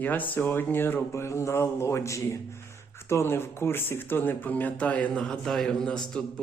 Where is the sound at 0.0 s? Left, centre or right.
Left.